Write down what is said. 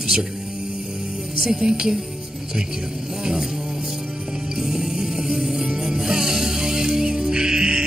Surgery. Say thank you. Thank you. No.